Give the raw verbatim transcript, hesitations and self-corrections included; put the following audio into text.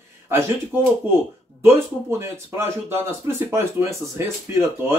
A gente colocou dois componentes para ajudar nas principais doenças respiratórias.